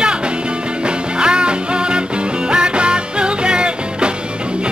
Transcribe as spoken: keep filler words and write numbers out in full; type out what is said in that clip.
I'm gonna pack my suitcase.